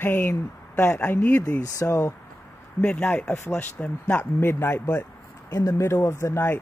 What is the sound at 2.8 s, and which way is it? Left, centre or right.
Speech, centre.